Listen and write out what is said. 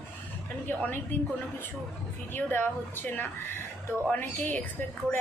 কারণ কি অনেক দিন কোনো কিছু ভিডিও দেওয়া হচ্ছে না, তো অনেকেই এক্সপেক্ট করে।